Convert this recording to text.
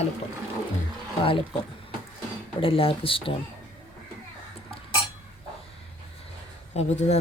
പാലപ്പം ഇവിടെ എല്ലാവർക്കും ഇഷ്ടമാണ്. അപ്പോൾ ഇത്.